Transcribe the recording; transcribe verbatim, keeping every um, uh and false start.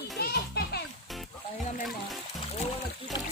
Tayo na memo.